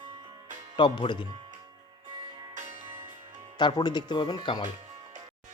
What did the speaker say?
টব ভরে দিন। তারপরে দেখতে পাবেন কামাল।